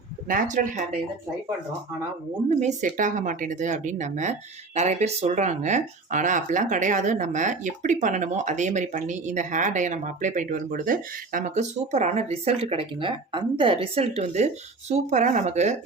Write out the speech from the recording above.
Natural hair dye தான் try பண்ணுறோம், ஆனால் ஒன்றுமே செட் ஆக மாட்டேங்குது அப்படின்னு நம்ம நிறைய பேர் சொல்கிறாங்க. ஆனால் அப்படிலாம் கிடையாது. நம்ம எப்படி பண்ணணுமோ அதே மாதிரி பண்ணி இந்த ஹேர் டையை நம்ம அப்ளை பண்ணிட்டு வரும்பொழுது நமக்கு சூப்பரான ரிசல்ட் கிடைக்குங்க. அந்த ரிசல்ட் வந்து சூப்பராக நமக்கு.